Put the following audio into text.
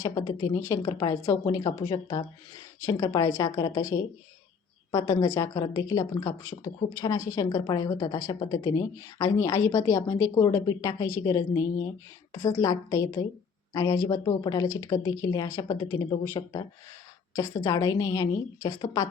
अशा पद्धतीने शंकरपाळ्या चौकोनी कापू शकता. शंकरपाळ्याच्या आकारात असे पतंगाच्या आकारात देखील आपण कापू शकतो. खूप छान असे शंकरपाळे होतात अशा पद्धतीने. आणि अजिबात यामध्ये कोरडं पीठ टाकायची गरज नाही आहे, तसंच लाटता येतं आहे आणि अजिबात पोळपाटाला चिटकत देखील नाही. अशा पद्धतीने बघू शकता, जास्त जाडही नाही आणि जास्त पातळ.